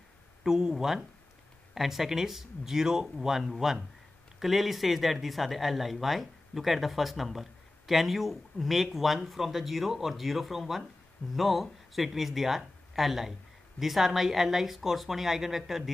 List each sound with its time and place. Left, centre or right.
0.4 s speech: centre